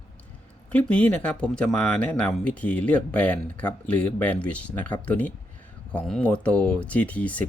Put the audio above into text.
คลิปนี้นะครับผมจะมาแนะนำวิธีเลือก band ครับหรือ bandwidth นะครับตัวนี้ ของ Moto GT10